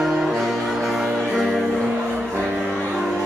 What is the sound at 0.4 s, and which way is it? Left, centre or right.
Music, centre.